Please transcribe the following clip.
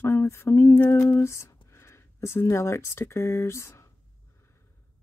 One with flamingos. This is nail art stickers.